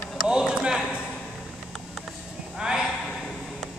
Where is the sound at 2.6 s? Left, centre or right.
Centre.